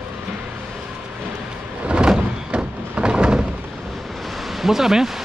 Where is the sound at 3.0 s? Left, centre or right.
Right.